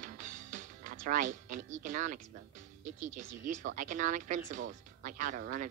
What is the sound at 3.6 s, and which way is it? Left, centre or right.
Speech, right.